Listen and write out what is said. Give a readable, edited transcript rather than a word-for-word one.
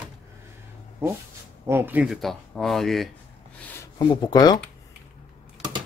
어? 부팅됐다. 아, 예. 한번 볼까요?